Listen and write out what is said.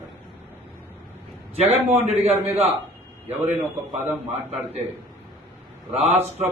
జగన్మోహన్ రెడ్డి గారి మీద ఎవరైనా ఒక పదం మాట్లాడితే రాష్ట్ర